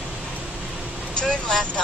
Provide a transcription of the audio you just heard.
Turn left.